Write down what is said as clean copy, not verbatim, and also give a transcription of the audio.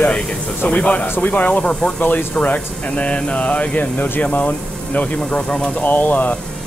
Bacon. So we buy all of our pork bellies direct, and then again, no GMO, no human growth hormones, all.